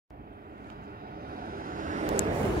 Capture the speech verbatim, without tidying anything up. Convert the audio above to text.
(no speech)